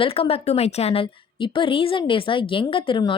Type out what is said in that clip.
Welcome back to my channel. இப்போ recent டேஸாக எங்கே திரும்பினாலும்.